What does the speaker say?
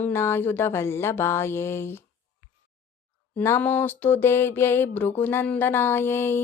ायुधवल्लभायै नमोऽस्तु देव्यै भृगुनन्दनायै.